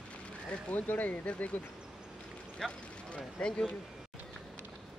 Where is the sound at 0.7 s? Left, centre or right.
Left.